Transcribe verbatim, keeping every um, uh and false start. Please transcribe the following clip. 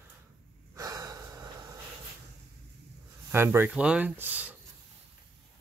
Handbrake lines.